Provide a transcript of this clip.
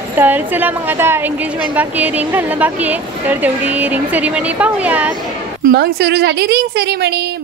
तर चला मग, आता एंगेजमेंट बाकी आहे, रिंग घालणं बाकी आहे, तर तेवढी रिंग सेरीमनी पाहूयात. मग सुरू झाली रिंग सेरीमनी.